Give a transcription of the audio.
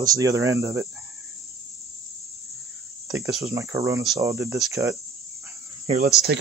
This is the other end of it. I think this was my Corona saw, did this cut. Here, let's take